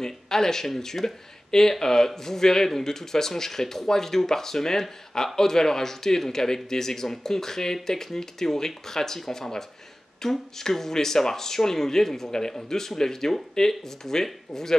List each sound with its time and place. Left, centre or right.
0.0 s speech: centre